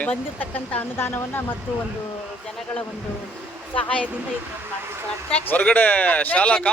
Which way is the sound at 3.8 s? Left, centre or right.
Left.